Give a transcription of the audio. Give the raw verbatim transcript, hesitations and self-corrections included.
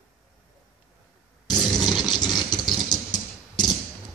(no speech)